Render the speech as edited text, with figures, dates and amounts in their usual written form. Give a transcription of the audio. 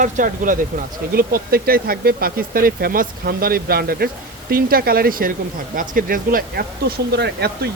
চার্টগুলো দেখুন আজকে, এগুলো প্রত্যেকটাই থাকবে পাকিস্তানি ফেমাস খানদানি ব্র্যান্ডের ড্রেস। তিনটা কালারই সেরকম থাকবে। আজকে ড্রেসগুলো এত সুন্দর আর এত